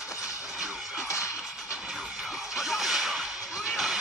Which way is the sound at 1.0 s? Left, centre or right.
Left.